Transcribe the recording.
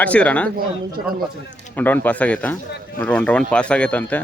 ಆಡ್ಸಿದ್ರಣ್ಣ? ಒಂದು round pass ಆಗೈತಾ? ನೋಡ್ರಿ, ಒಂದು ರೌಂಡ್ ಪಾಸ್ ಆಗೈತಂತೆ.